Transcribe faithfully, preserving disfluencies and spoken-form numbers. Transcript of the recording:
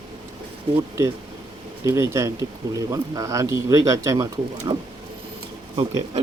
ကိုး တစ်လေး break ကြိုင်တစ်ကိုလေးပေါ့နော်ဒါဒီ break ကကြိုင်မှထိုးပါနော်ဟုတ်ကဲ့။